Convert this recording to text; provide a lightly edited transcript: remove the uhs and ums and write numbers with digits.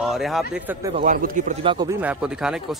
और यहाँ आप देख सकते हैं भगवान बुद्ध की प्रतिमा को भी मैं आपको दिखाने की कोशिश।